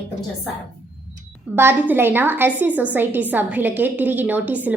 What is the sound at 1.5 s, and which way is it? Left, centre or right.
A woman's voice, right.